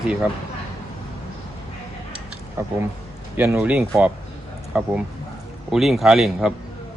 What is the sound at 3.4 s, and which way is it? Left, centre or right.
Speech, centre.